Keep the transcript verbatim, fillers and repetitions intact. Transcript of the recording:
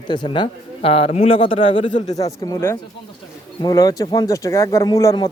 চলতেছে না। আর মূলা কত টাকা করে চলতেছে আজকে? মূলা মূলা হচ্ছে পঞ্চাশ টাকা, একবার মূলার মতো।